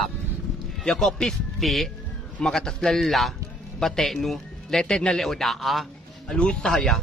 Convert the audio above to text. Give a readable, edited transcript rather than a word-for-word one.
Ya ko pisti, makatas lella, bate'nu, lete na leo da'a. Alusa ya.